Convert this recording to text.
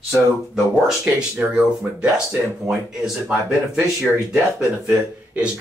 So the worst case scenario from a death standpoint is that my beneficiary's death benefit is